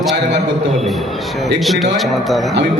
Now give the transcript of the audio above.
বাইরে বার করতে হবে। এক্ষুনি নয়, সেটা হচ্ছে আমার দাদা। আমি।